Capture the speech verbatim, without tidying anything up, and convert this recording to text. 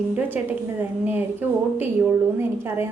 ജിന്റോ ചേട്ടയ്ക്ക് തന്നെയായിരിക്കും വോട്ട് ചെയ്യുള്ളൂ എന്ന് എനിക്കറിയാം.